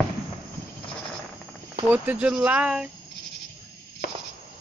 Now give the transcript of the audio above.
4th of July.